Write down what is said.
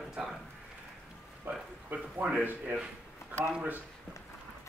Time. But the point is, if Congress